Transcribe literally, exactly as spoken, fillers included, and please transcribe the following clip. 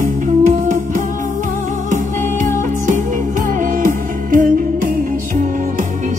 我怕我没有机会跟你说一。